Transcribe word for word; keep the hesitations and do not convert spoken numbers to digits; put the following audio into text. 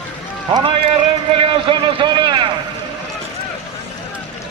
Ana yarim million so'mni solim.